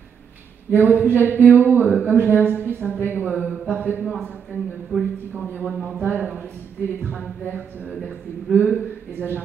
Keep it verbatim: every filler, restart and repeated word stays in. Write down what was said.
Les refuges L P O, euh, comme je l'ai inscrit, s'intègrent euh, parfaitement à certaines politiques environnementales. Alors j'ai cité les trames vertes, vertes et bleues, les agendas.